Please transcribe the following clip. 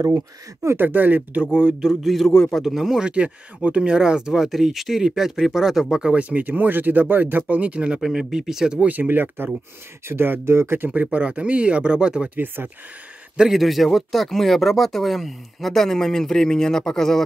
Ну и так далее, и другое подобное. Можете, вот у меня раз, два, три, четыре, пять препаратов баковой смеси. Можете добавить дополнительно, например, B58 или Актару сюда к этим препаратам и обрабатывать весь сад. Дорогие друзья, вот так мы обрабатываем. На данный момент времени она показала